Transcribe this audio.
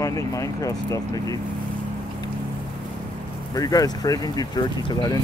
Finding Minecraft stuff, Nikki. Are you guys craving beef jerky? Because I didn't.